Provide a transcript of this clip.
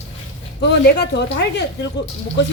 그거 내가 더 달게 들고 먹고.